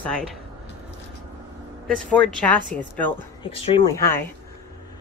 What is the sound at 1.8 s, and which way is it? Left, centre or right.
Speech, centre.